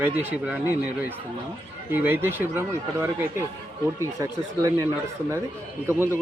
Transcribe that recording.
వైద్య శిబిరాన్ని నిర్వహిస్తున్నాము. ఈ వైద్య శిబిరం ఇప్పటివరకు అయితే పూర్తి సక్సెస్ఫుల్గానే నడుస్తున్నది. ఇంకా ముందు.